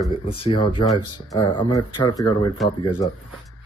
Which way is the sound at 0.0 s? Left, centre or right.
Centre.